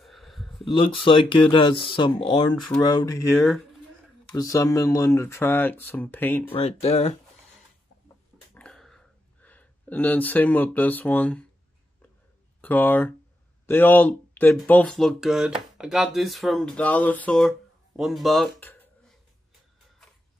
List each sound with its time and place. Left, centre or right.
0.0 s a sound: centre
0.7 s speech: centre
2.5 s speech: centre
2.8 s speech: centre
6.4 s speech: left
8.5 s a sound: centre
12.6 s speech: centre